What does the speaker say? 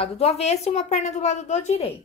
Lado do avesso e uma perna do lado do direito.